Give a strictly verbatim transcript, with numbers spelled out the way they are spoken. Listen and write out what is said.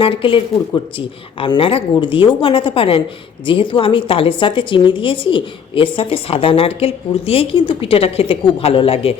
নারকেলের পুর করছি, আপনারা গুড় দিয়েও বানাতে পারেন। যেহেতু আমি তালের সাথে চিনি দিয়েছি, এর সাথে সাদা নারকেল পুর দিয়েই কিন্তু পিঠেটা খেতে খুব ভালো লাগে।